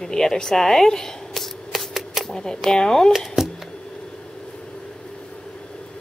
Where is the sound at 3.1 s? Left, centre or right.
Centre.